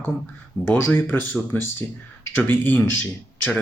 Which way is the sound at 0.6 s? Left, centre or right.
Left.